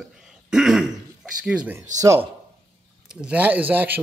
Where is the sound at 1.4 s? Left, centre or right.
Centre.